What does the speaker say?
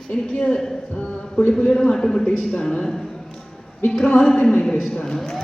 എനിക്ക് പുള്ളിപ്പുലിയുടെ മാട്ടുംകുട്ടി ഇഷ്ടമാണ്. വിക്രമാദിത്യൻ ഭയങ്കര ഇഷ്ടമാണ്.